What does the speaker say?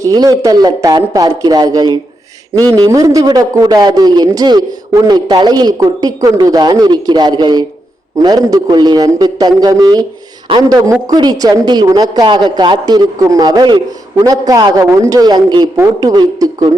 கீழே தள்ளத்தான் பார்க்கிறார்கள். நீ நிமிர்ந்து விடக்கூடாது என்று உன்னை தலையில் கொட்டிக்கொண்டுதான் இருக்கிறார்கள். உணர்ந்து கொள்ளின் அன்பு தங்கமே, அந்த முக்குடி சந்தில் உனக்காக காத்திருக்கும் அவள் உனக்காக ஒன்றை அங்கே போட்டு வைத்துக் கொண்டு.